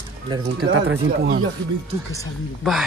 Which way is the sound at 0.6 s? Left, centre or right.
Right.